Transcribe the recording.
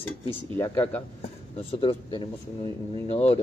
El pis y la caca. Nosotros tenemos un inodoro.